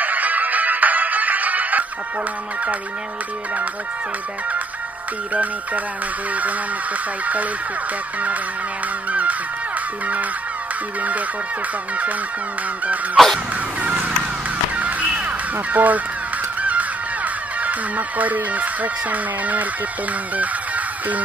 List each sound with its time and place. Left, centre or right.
0.0 s music: right
5.3 s speech: right
9.1 s music: right
11.0 s speech: right
13.2 s a sound: centre
13.7 s a sound: right
14.8 s music: right
15.5 s speech: right
20.3 s music: right